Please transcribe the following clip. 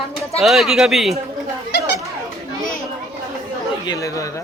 এই কি খাবি? গেলে।